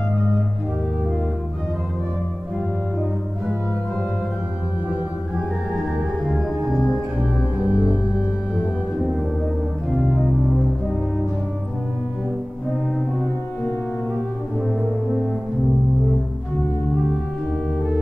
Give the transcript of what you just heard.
(no speech)